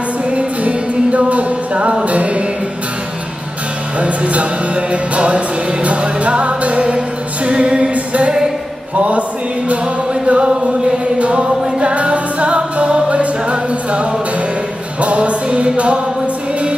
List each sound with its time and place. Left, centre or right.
0.3 s music: right
4.0 s music: right
8.9 s a sound: right
10.2 s a sound: right
11.1 s music: right
11.4 s music: right
11.9 s music: right